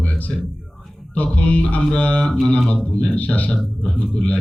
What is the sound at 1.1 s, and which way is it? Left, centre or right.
Speech, left.